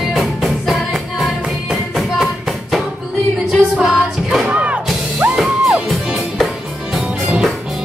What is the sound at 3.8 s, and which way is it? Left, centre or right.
Music, centre.